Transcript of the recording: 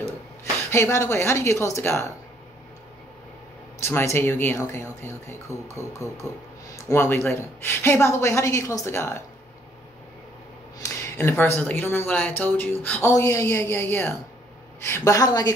Do it. Hey, by the way, how do you get close to God? Somebody tell you again. Okay, cool. 1 week later. Hey, by the way, how do you get close to God? And the person's like, you don't remember what I had told you? Oh, yeah. But how do I get